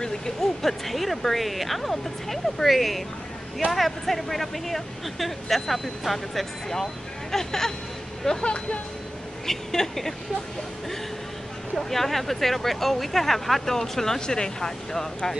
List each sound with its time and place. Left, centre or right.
0.0 s speech: centre
11.7 s speech: centre